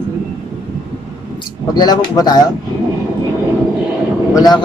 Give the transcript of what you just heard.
Maglalaban po ba tayo? Wala.